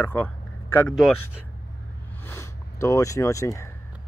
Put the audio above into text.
Как дождь. То очень-очень.